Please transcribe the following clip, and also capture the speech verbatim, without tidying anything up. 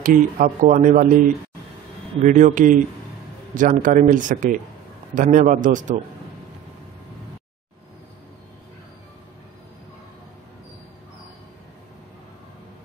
कि आपको आने वाली वीडियो की जानकारी मिल सके। धन्यवाद दोस्तों।